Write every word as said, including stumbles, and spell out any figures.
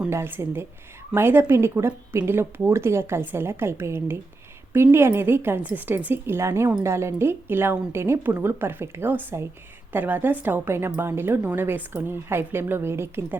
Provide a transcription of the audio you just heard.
ఉండాల్సిందే. మైదా పిండి కూడా పిండిలో పూర్తిగా కలిసేలా కలిపేయండి. పిండి అనేది కన్సిస్టెన్సీ ఇలానే ఉండాలండి. ఇలా ఉంటేనే పునుగులు పర్ఫెక్ట్గా వస్తాయి. తర్వాత స్టవ్ పైన బాండిలో నూనె వేసుకొని హై ఫ్లేమ్లో వేడెక్కిన.